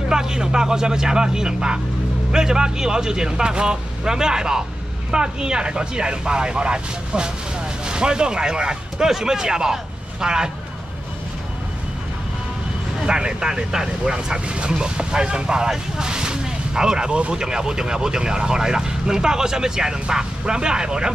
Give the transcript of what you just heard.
肉羹200块，啥物食肉羹200？你食肉羹我就一200块，有人欲爱无？肉羹啊，来大姊来200来，好来。我讲来，好来，阁想欲食无？好来。等下，等下，等下，无人插你，无，来200来。好啦，无重要，无重要，无重要啦，好来啦，200块啥物食200？有人欲爱无？